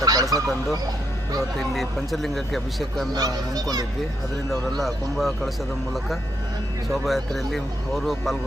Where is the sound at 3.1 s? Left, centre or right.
Right.